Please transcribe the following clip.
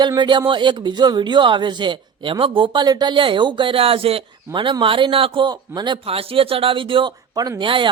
મીડિયામાં એક બીજો વિડીયો આવે છે, એમાં ગોપાલ ઇટાલિયા એવું કહી રહ્યા છે, મને મારી નાખો, મને ફાંસીએ ચડાવી દો, પણ ન્યાય.